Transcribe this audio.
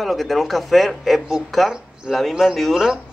Lo que tenemos que hacer es buscar la misma hendidura.